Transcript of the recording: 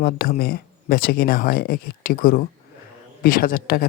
মাধ্যমে বেচে কিনা হয় এক একটি গরু 20,000 টাকা।